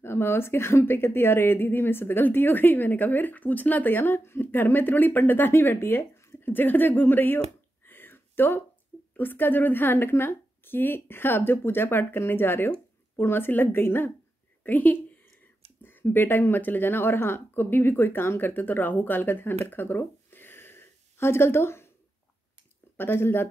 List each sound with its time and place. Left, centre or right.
0.0 s a woman's voice: left
22.9 s speech: left